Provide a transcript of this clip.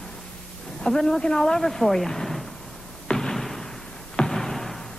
I've been looking all over for you.